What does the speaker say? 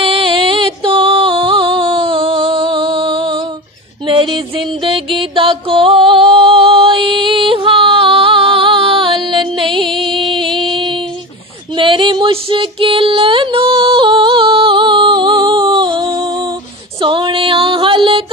तो मेरी जिंदगी दा कोई हाल नहीं, मेरी मुश्किल नू सोहणिया हल।